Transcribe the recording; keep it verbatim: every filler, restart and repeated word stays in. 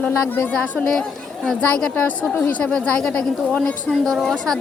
লাগবে যে আসলে জায়গাটা ছোট হিসাবে জায়গাটা কিন্তু অনেক সুন্দর, অসাধারণ।